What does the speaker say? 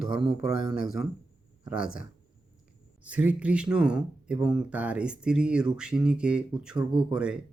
ধর্মপরায়ণ একজন রাজা। শ্রীকৃষ্ণ এবং তার স্ত্রী রুক্মিণীকে উৎসর্গ করে।